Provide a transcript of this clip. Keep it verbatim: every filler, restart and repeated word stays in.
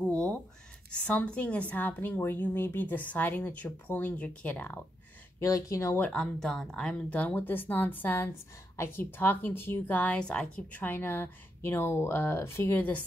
School, something is happening where you may be deciding that you're pulling your kid out. You're like, you know what? I'm done. I'm done with this nonsense. I keep talking to you guys. I keep trying to, you know, uh, figure this